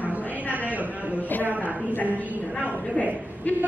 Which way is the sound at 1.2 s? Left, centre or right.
Left.